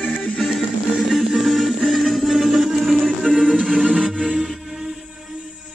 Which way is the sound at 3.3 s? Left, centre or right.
Right.